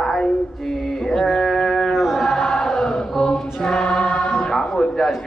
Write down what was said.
Anh chị em. Cảm ơn cha.